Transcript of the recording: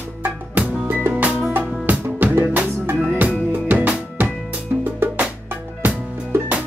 Are you listening?